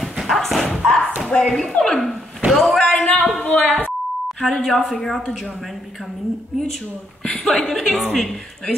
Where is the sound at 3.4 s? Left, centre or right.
Left.